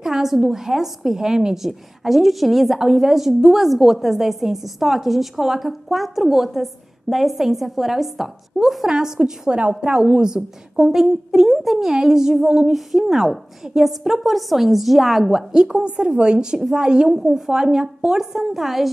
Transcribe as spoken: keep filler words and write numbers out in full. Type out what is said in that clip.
No caso do Rescue Remedy, a gente utiliza, ao invés de duas gotas da essência Stock, a gente coloca quatro gotas da essência floral Stock. No frasco de floral para uso, contém trinta mililitros de volume final e as proporções de água e conservante variam conforme a porcentagem.